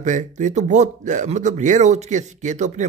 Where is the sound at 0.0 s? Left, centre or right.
Right.